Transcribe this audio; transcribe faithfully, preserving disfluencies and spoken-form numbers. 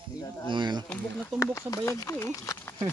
Ayan. Tumbok na tumbok sa bayag ko eh.